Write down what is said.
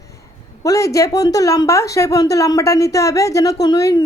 বলে যে পর্যন্ত লম্বা সেই পর্যন্ত লম্বাটা নিতে হবে, যেন কোনোই।